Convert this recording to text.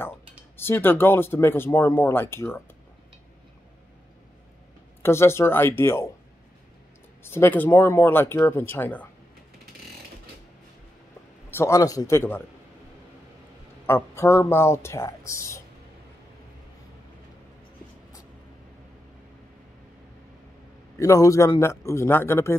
See, their goal is to make us more and more like Europe. Because that's their ideal. It's to make us more and more like Europe and China. So honestly, think about it. A per mile tax. You know who's not gonna pay